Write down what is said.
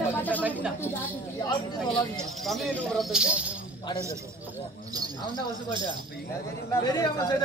யாருக்கும் சொல்லாதீங்க. தமிழ். அவன் தான்.